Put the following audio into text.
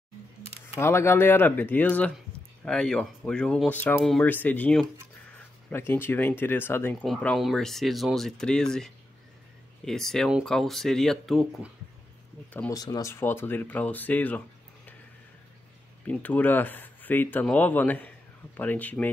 Fala galera, beleza? Aí ó, hoje eu vou mostrar um Mercedinho para quem tiver interessado em comprar um Mercedes 1113. Esse é um carroceria Toco. Vou estar mostrando as fotos dele para vocês, ó. Pintura feita nova, né? Aparentemente.